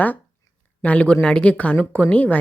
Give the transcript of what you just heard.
నలుగురిని అడిగి కనుక్కొని.